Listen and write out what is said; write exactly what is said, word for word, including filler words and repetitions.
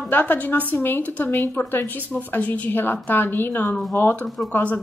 Data de nascimento também é importantíssimo a gente relatar ali no, no rótulo por causa.